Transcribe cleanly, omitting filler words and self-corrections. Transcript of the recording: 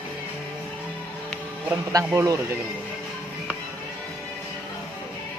Ukuran 42 sikilku.